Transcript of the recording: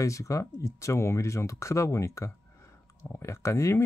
사이즈가 2.5mm 정도 크다 보니까 약간 1mm.